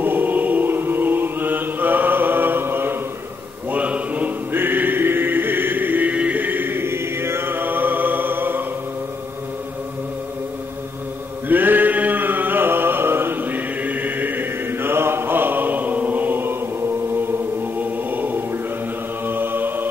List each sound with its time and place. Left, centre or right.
0.0 s chant: right
3.7 s music: right
11.4 s a sound: right
17.7 s choir: right
19.2 s music: right